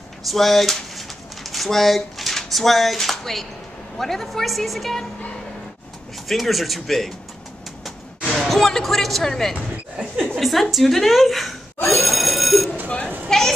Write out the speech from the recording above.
Swag, swag, swag. Wait, what are the 4 C's again? My fingers are too big. Who won the Quidditch tournament? Is that due today? What? Hey,